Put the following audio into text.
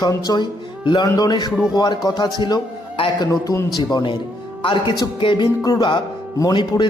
সঞ্চয় লন্ডনে শুরু হওয়ার কথা ছিল এক নতুন জীবনের। আর কিছু কেবিন ক্রুরা মণিপুরে।